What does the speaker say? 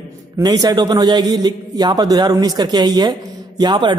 नई site open हो जाएगी। यहाँ पर 2019 करके आई है। यहाँ पर।